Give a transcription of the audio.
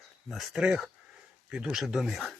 Настриг, піду ще до них.